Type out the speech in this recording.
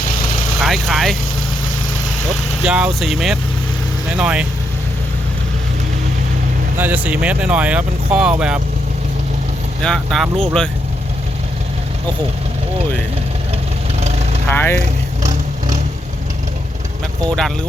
ขาย รถยาว 4 เมตรหน่อยๆน่าจะ 4 เมตรหน่อยๆครับเป็นข้อแบบ เนี่ยตามรูปเลย โอ้โหโอ้ย ท้าย แมคโครดันหรือ